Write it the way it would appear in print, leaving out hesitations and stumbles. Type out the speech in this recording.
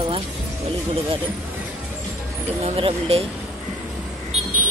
பகவான் ஒளி கொடுக்காரு. இது மெமரபிள் டே.